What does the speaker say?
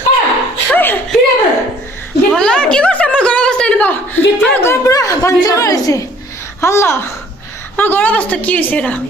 আল্লাহ, কি করছে আমার ঘরের অবস্থা? এনেবা আমার ঘর পুরো ভাঙচুর করেছে। আল্লাহ, আমার ঘরের অবস্থা কি হয়েছে এটা?